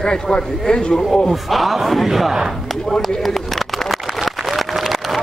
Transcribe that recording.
Yakaitwa the Angel of Africa. The only.